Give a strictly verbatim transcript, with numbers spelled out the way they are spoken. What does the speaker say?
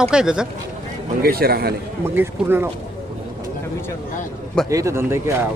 नाव काय त्याचं? मंगेश रहाणे. मंगेश, पूर्ण नाव? हे इथं धंदे.